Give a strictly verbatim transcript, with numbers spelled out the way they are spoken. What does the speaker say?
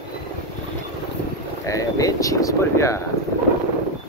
É bem antigo, você pode ver a...